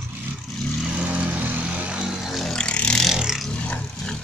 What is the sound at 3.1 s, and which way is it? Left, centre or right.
Vehicle, centre.